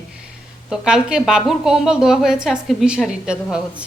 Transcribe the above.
তো কালকে বাবুর কম্বল দেওয়া হয়েছে, আজকে মিশারিটা ধোয়া হচ্ছে।